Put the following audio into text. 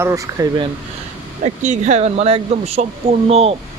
আনারস খাইবেন, না কি খাইবেন, মানে একদম সম্পূর্ণ।